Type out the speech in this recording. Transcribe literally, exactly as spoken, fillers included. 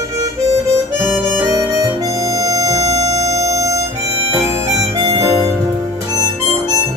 (no speech)